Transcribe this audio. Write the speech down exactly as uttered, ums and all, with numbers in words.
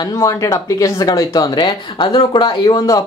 Unwanted applications ಗಳು ಇತ್ತು ಅಂದ್ರೆ ಅದನ್ನು ಕೂಡ ಈ ಒಂದು.